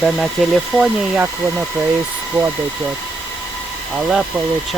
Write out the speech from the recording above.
На телефоні, як воно происходить. От. Але виходить.